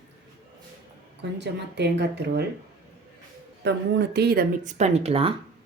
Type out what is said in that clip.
கொஞ்சமாக தேங்காய் துருவல். இப்போ மூணுத்தையும் இதை மிக்ஸ் பண்ணிக்கலாம்.